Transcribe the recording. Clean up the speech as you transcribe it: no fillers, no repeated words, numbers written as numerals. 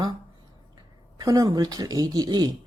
표는 물질 AD의